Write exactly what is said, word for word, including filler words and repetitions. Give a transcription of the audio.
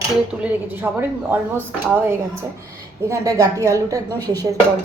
তুলে রেখেছি, সবারই অলমোস্ট খাওয়া হয়ে গেছে। এখানটা গাটি আলুটা একদম শেষের পর।